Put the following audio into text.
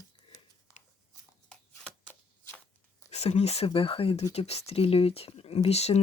Самі себе хай йдуть, обстрілюють. Більше.